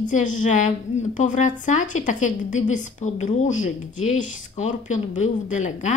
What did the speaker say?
Widzę, że powracacie tak jak gdyby z podróży, gdzieś Skorpion był w delegacji.